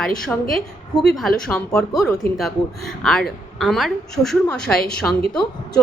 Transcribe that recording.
বাড়ির সঙ্গে খুবই ভালো সম্পর্ক রথীন কাকুর। আর আমার শ্বশুরমশাইয়ের সঙ্গে তো।